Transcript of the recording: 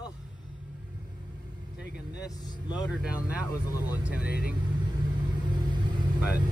Taking this loader down, that was a little intimidating, but